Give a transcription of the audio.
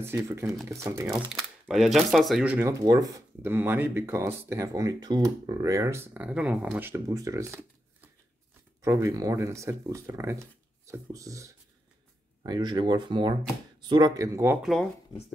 See if we can get something else. But yeah, Jumpstarts are usually not worth the money because they have only two rares. I don't know how much the booster is. Probably more than a set booster, right? Set boosters are usually worth more. Zurak and Goreclaw is the